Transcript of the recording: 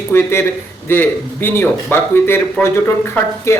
কুয়েতের যে বিনিয়োগ বা কুয়েতের পর্যটন খাতকে